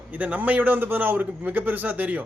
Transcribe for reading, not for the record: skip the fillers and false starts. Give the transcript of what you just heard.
இதை நம்மை விட வந்து பார்த்தீங்கன்னா அவருக்கு மிக பெருசா தெரியும்.